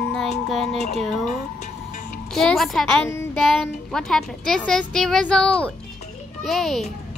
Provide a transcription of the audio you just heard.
I'm gonna do this, and then what happened? This is the result. Yay!